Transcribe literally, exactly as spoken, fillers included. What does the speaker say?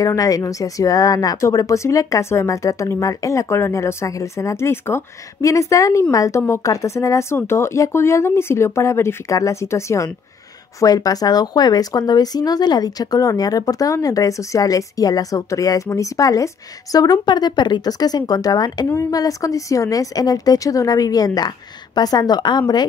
Una denuncia ciudadana sobre posible caso de maltrato animal en la colonia Los Ángeles en Atlixco, Bienestar Animal tomó cartas en el asunto y acudió al domicilio para verificar la situación. Fue el pasado jueves cuando vecinos de la dicha colonia reportaron en redes sociales y a las autoridades municipales sobre un par de perritos que se encontraban en muy malas condiciones en el techo de una vivienda, pasando hambre.